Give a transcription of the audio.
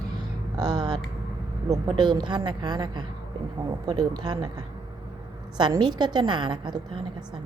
หลวงพ่อเดิมท่านนะคะนะคะ เป็นของหลวงพ่อเดิมท่านนะคะ สันมีดก็จะหนานะคะ ทุกท่านนะคะสัน